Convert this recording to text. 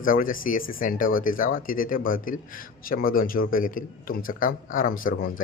जवळच्या CSC सेंटरवरती जावा, तिथे ते भरतील, 100-200 रुपये घेतील, तुमचं काम आरामशीर होऊन जाईल.